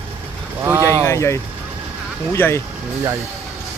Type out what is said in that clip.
ตัวใหญ่ไงใหญ่ หูใหญ่ หูใหญ่